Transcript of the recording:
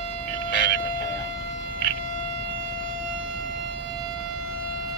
You'd find him before.